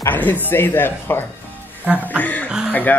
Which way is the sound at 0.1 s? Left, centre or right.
Left.